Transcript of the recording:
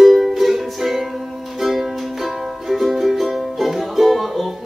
จริงๆโอ้ว่าโอ้ว่าอก